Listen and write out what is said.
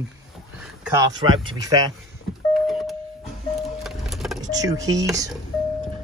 Car throughout, to be fair. There's two keys.